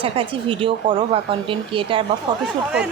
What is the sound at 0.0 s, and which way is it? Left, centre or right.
A woman's voice, right.